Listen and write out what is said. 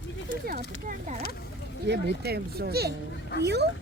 혹시 어떻게 하는지 알아? 얘 못해, 무서워. 위로?